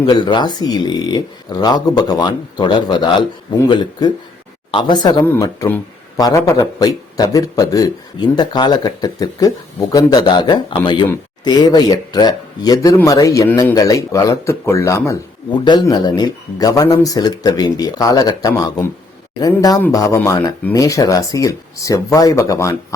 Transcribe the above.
உங்கள் ராசியிலேயே ராகு பகவான் தொடர்வதால் உங்களுக்கு அவசரம் மற்றும் பரபரப்பை தவிர்ப்பது இந்த காலகட்டத்திற்கு உகந்ததாக அமையும். தேவையற்ற எதிர்மறை எண்ணங்களை வளர்த்து கொள்ளாமல் உடல் நலனில் கவனம் செலுத்த வேண்டிய காலகட்டமாகும். இரண்டாம் பாவமான மேஷ ராசியில் செவ்வாய் பகவான்.